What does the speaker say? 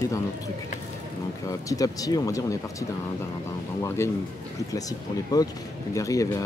D'un autre truc. Donc petit à petit, on va dire, on est parti d'un wargame plus classique pour l'époque. Gary avait